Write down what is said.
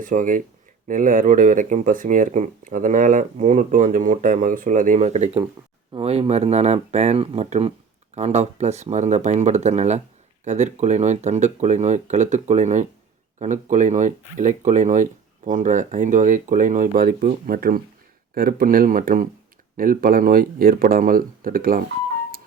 சோகை நெல் அறுவடை வரைக்கும் பசுமையாக இருக்கும். அதனால் 3 to 5 மூட்டை மகசூல் அதிகமாக கிடைக்கும். நோய் மருந்தான பேன் மற்றும் காண்டாஃப் ப்ளஸ் மருந்தை பயன்படுத்துறதுனால கதிர்குலை நோய், தண்டுக்குலை நோய், கழுத்துக்குலை நோய், கணுக்குலை நோய், இலைக்குலை நோய் போன்ற 5 வகை குலை நோய் பாதிப்பு மற்றும் கருப்பு நெல் மற்றும் நெல் பழ நோய் ஏற்படாமல் தடுக்கலாம்.